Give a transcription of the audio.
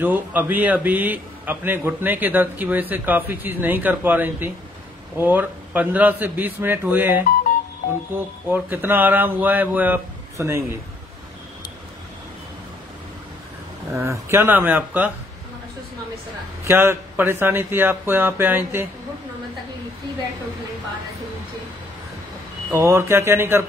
जो अभी अभी अपने घुटने के दर्द की वजह से काफी चीज नहीं कर पा रही थी और 15 से 20 मिनट हुए हैं उनको, और कितना आराम हुआ है वो आप सुनेंगे। क्या नाम है आपका? हमारा सुषमा मिश्रा। क्या परेशानी थी आपको यहाँ पे आई थी? घुटनों में तकलीफ थी, बैठ उठ नहीं पा रहे थे नीचे। और क्या क्या नहीं कर